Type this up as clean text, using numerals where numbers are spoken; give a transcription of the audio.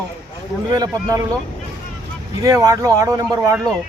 2014లో ఇదే వార్డులో 6వ నెంబర్ వార్డులో.